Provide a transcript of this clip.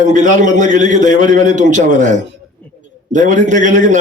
बिदालमधनं गेली की दहिवडीवाले तुमच्यावर आहे, दहिवडीतनं गेले की.